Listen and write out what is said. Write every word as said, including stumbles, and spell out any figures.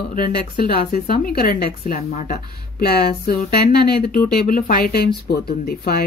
రెండు ఎక్స్లు రాసేసాము, ఇంకా రెండు ఎక్స్లు అనమాట. ప్లస్ టెన్ అనేది two table five times పోతుంది, ఫైవ్.